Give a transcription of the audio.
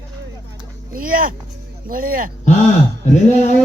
या बढ़िया. हा, रेल्वे.